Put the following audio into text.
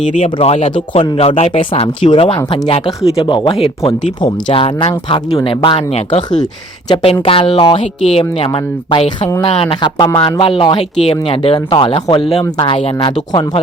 เรียบร้อยแล้วทุกคนเราได้ไป3 kill ระหว่างพันยาก็คือจะบอกว่าเหตุผลที่ผมจะนั่งพักอยู่ในบ้านเนี่ยก็คือจะเป็นการรอให้เกมเนี่ยมันไปข้างหน้านะครับประมาณว่ารอให้เกมเนี่ยเดินต่อและคนเริ่มตายกันนะทุกคนเพราะ